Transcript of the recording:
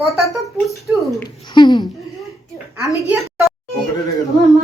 কথা তো পুষ্টু। আমি গিয়ে পকেটে রেখে দাও।